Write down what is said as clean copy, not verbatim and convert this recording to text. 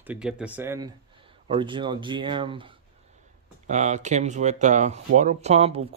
to get this in. Original GM comes with a water pump, of